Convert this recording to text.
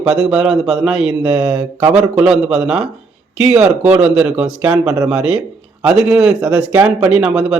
இப்போ அதுக்கு பதிலாக வந்து பார்த்தீங்கன்னா இந்த கவருக்குள்ளே வந்து பார்த்தீங்கன்னா QR கோடு வந்து இருக்கும், ஸ்கேன் பண்ணுற மாதிரி. அதுக்கு அதை ஸ்கேன் பண்ணி நம்ம வந்து.